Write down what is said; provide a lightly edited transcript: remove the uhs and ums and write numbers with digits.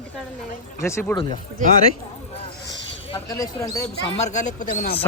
Jessie ఇప్పుడు ఉంది. అరే. అంటే సమ్మర్ కా లేకపోతే ఏమైనా?